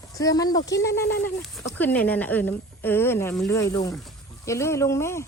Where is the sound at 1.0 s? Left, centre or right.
Left.